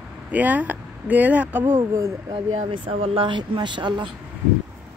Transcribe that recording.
Yaa geedaha qabowgooda waad yaabaysaa wallaahi, maasha Allah.